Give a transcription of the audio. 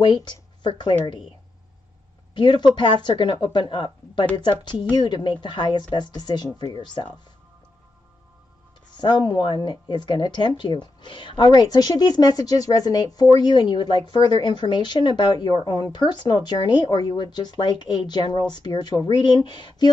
Wait for clarity. Beautiful paths are going to open up, but it's up to you to make the highest, best decision for yourself. Someone is going to tempt you. All right, so should these messages resonate for you and you would like further information about your own personal journey, or you would just like a general spiritual reading, feel